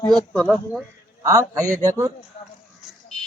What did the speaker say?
আর খাইয়ে দেখো।